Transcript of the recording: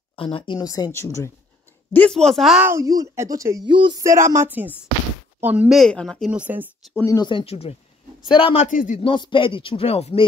and her innocent children. This was how Yul Edochie used Sarah Martins on May and her innocent children. Sarah Martins did not spare the children of May.